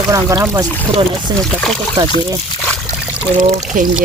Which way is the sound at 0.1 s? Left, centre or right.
Centre.